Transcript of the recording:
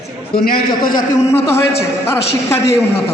দুনিয়ায় যত জাতি উন্নত হয়েছে তারা শিক্ষা দিয়ে উন্নত।